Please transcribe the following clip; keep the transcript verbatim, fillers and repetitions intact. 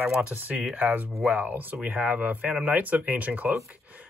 I want to see as well. So we have a Phantom Knights of Ancient Cloak.